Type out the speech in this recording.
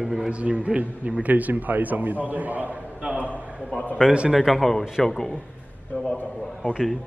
没关系，你们可以先拍上面。那我把它反正现在刚好有效果。对，我把它转过来。 OK。